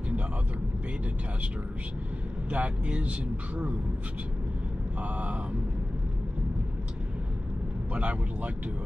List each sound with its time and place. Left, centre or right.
2.5 s speech: right
5.0 s speech: right
7.9 s speech: right